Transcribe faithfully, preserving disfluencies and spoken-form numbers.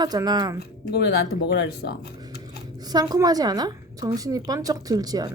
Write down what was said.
하잖아. 이거 왜 나한테 먹으라 그랬어? 상큼하지 않아? 정신이 번쩍 들지 않아?